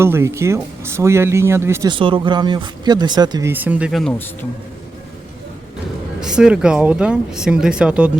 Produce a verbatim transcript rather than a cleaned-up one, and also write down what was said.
Великі, своя лінія двісті сорок грамів, п'ятдесят вісім дев'яносто. Сир Гауда сімдесят одна.